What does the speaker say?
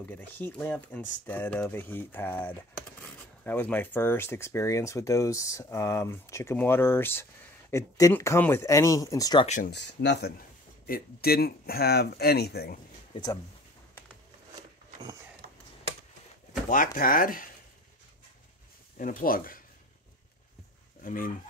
Get a heat lamp instead of a heat pad. That was my first experience with those chicken waterers. It didn't come with any instructions, nothing. It didn't have anything. It's a black pad and a plug. I mean,